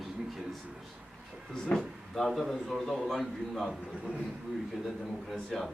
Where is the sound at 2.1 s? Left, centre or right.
Centre.